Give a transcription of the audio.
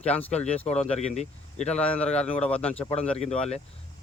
Cancel చేసుకోవడం జరిగింది. ఈటల రాజేందర్ గారిని కూడా వద్దని చెప్పడం జరిగింది వాళ్ళే.